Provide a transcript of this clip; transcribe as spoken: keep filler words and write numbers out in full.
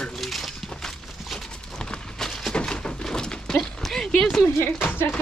Leaks. You have some hair stuck.